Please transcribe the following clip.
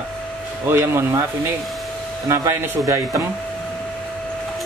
Oh ya, mohon maaf, ini kenapa ini sudah hitam?